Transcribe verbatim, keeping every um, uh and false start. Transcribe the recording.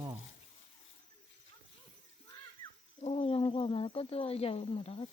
Ô, yang qua mà có tôi giờ mà đó.